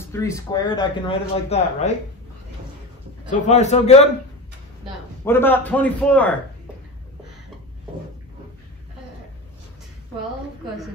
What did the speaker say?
3 squared, I can write it like that, right? So far, so good? No. What about 24? 12 goes